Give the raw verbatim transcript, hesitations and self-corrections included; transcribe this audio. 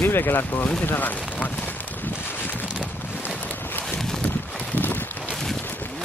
Que las codornices hagan eso, macho.